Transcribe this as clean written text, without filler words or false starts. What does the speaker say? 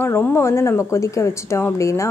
ரொம்ப வந்து நம்ம கொதிக்க வச்சுட்டோம் அப்படின்னா